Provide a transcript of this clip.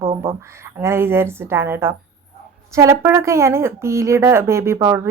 പോകുമ്പം അങ്ങനെ വിചാരിച്ചിട്ടാണ് കേട്ടോ. ചിലപ്പോഴൊക്കെ ഞാൻ പീലിയുടെ ബേബി പൗഡർ